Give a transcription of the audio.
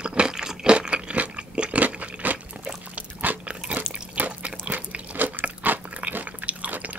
(no speech)